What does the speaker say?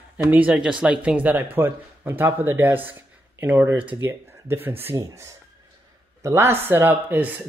And these are just like things that I put on top of the desk in order to get different scenes. The last setup is